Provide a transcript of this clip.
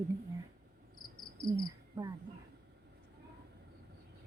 เนี่ย บ้าน